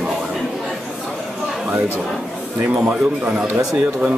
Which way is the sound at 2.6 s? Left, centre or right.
Right.